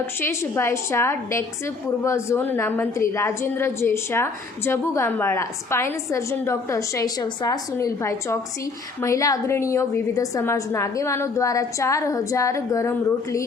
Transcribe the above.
દક્ષેશભાઈ શાહ, ડેક્સ પૂર્વ ઝોનના મંત્રી રાજેન્દ્ર જે Shah, જબુ ગામવાળા, spine surgeon doctor Shaishav Shah, સુનિલભાઈ ચોકસી, મહિલા અગ્રણીઓ, વિવિધ સમાજના આગેવાનો દ્વારા 4000 ગરમ રોટલી.